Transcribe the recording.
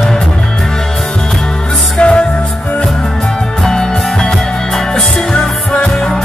The sky is blue, a sea of flame.